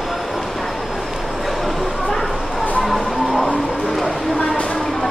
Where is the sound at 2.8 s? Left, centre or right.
Centre.